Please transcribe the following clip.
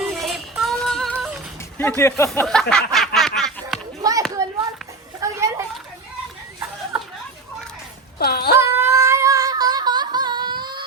ไม่คืนว่าเอาเย็นเลย ป่า